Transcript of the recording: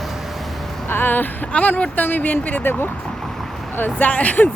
আমার ভোট তো আমি বিএনপিরে দেবো।